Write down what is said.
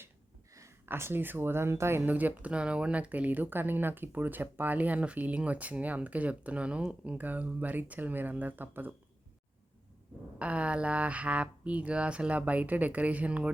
అసలు ఈ సోదంతా ఎందుకు చెప్తున్నానో కూడా నాకు తెలియదు, కానీ నాకు ఇప్పుడు చెప్పాలి అన్న ఫీలింగ్ వచ్చింది, అందుకే చెప్తున్నాను. ఇంకా భరించాలి మీరు అందరు, తప్పదు. అలా హ్యాపీగా అసలు ఆ బయట డెకరేషన్ కూడా.